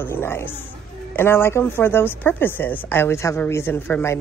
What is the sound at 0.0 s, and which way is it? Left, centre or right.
Speech, centre.